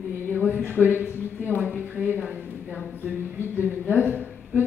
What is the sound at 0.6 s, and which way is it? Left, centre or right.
A woman's voice, right.